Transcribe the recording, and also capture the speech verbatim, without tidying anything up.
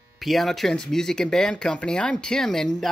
Piano Trends Music and Band Company. I'm Tim, and